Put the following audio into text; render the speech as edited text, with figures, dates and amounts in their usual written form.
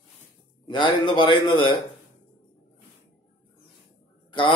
ഞാൻ ഇന്ന് പറയുന്നത്.